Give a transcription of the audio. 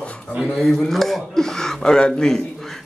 And we don't even know. Alright, Lee.